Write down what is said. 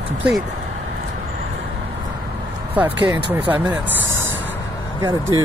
Complete 5K in 25 minutes. I gotta do